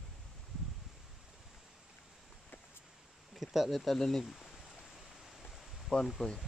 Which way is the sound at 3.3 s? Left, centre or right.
Centre.